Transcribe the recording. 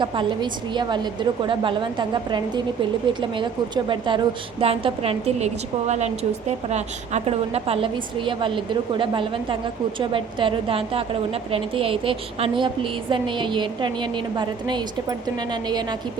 పల్లవి, శ్రీయ వాళ్ళిద్దరూ కూడా బలవంతంగా ప్రణతిని పెళ్లిపీటల మీద కూర్చోబెడతారు. దాంతో ప్రణతి లెగిచిపోవాలని చూస్తే అక్కడ ఉన్న పల్లవి, శ్రీయ వాళ్ళిద్దరూ కూడా బలవంతంగా కూర్చోబెడతారు. దాంతో అక్కడ ఉన్న ప్రణతి అయితే, అన్నయ్య ప్లీజ్ అన్నయ్య, ఏంటన్నయ్య నేను భరత్నే ఇష్టపడుతున్నాను అన్నయ్య, నాకు ఈ